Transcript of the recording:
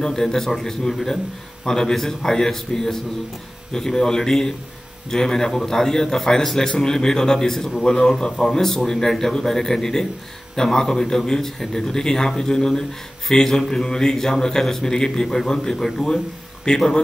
Then the shortlisting will be done on the basis of higher experience, जो कि मैं already जो है मैंने आपको बता दिया। The final selection will be made on the basis of overall performance shown in the interview by the candidate. The mark of interview is handed. तो देखिए यहाँ पे जो इन्होंने phase 1 preliminary exam रखा है, तो इसमें देखिए पेपर 1 पेपर 2 है। पेपर 1।